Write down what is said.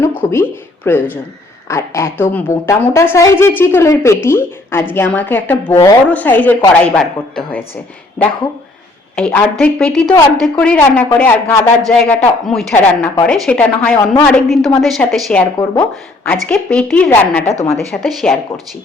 খুবই প্রয়োজন। আর এত মোটা মোটা সাইজের চিতলের পেটি, আজকে আমাকে একটা বড় সাইজের কড়াই বার করতে হয়েছে। দেখো, এই অর্ধেক পেটি তো অর্ধেক করেই রান্না করে, আর গাদার জায়গাটা মুইঠা রান্না করে, সেটা না হয় অন্য আরেকদিন তোমাদের সাথে শেয়ার করব। আজকে পেটির রান্নাটা তোমাদের সাথে শেয়ার করছি।